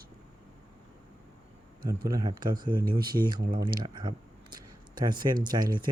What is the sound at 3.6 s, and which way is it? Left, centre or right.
Speech, centre.